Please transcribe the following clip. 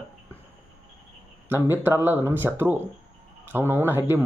ನಮ್ಮ ಮಿತ್ರ ಅಲ್ಲ ಅದು, ನಮ್ಮ ಶತ್ರು. ಅವನವನ ಹಡ್ಡಿ.